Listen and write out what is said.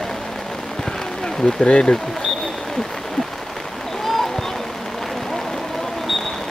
Beta redo.